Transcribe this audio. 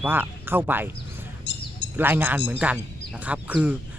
ว่าเข้าไป รายงานเหมือนกันนะครับ คือ